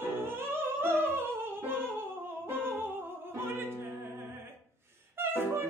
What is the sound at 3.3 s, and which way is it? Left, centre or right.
Opera, right.